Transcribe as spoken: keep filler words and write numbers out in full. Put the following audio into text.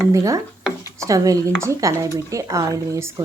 ముందుగా స్టవ్ వెలిగించి కళాయి పెట్టి ఆయిల్ వేసుకొని.